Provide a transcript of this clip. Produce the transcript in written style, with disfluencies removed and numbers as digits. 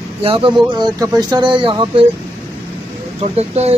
यहाँ पे कैपेसिटर है, यहाँ पे कॉन्टेक्टर है।